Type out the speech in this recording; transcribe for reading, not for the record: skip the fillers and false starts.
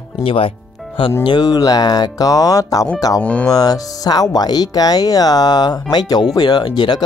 Như vậy. Hình như là có tổng cộng 6-7 cái máy chủ gì đó các.